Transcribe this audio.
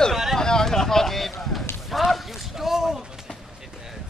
I know, I just called Gabe. You stole!